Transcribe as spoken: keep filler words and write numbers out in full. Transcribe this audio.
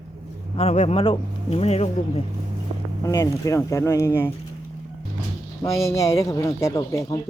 เอาแบบมาลงนี่มันในลงดุมเลย น้องแน่นค่ะพี่น้องจ๋าหน่วยใหญ่ๆหน่วยใหญ่ๆเด้อค่ะพี่น้องจ๋าดอกแดงของ